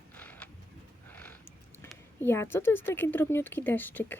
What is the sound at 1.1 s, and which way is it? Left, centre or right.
Speech, centre.